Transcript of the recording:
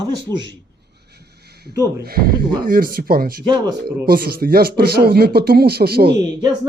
А ви служіть. Добре, будь ласка. Ігор Степанович, Я вас прошу. Послухайте, я ж прийшов не тому, що. Ні, я знаю.